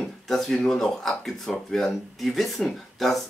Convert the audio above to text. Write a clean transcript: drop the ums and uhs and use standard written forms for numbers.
Dass wir nur noch abgezockt werden. Die wissen, dass